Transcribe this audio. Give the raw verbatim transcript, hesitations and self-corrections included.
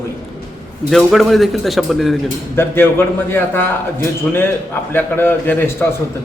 होईल. देवगडमध्ये देखील तशा पद्धतीने केलं. तर देवगडमध्ये आता जे जुने आपल्याकडं जे रेस्ट हाऊस होतं.